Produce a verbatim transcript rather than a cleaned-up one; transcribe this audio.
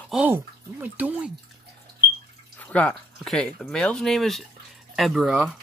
Oh, what am I doing? Forgot. Okay, the male's name is Ebirah.